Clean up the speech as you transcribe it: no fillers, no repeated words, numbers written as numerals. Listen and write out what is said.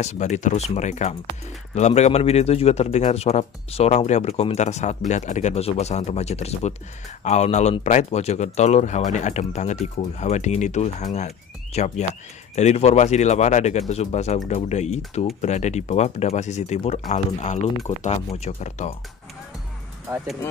Sembari terus merekam. Dalam rekaman video itu juga terdengar suara seorang pria berkomentar saat melihat adegan mesum pasangan remaja tersebut. Alun-alun Pride Mojokerto lur, hawane adem banget iku, hawa dingin itu hangat, jawabnya. Dari informasi di lapangan, adegan mesum pasangan muda-muda itu berada di bawah pendapa sisi timur alun-alun kota Mojokerto.